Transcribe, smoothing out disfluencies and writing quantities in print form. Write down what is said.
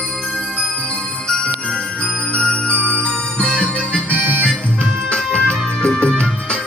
(no speech)